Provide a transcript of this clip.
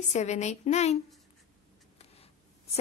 7, 8, 9.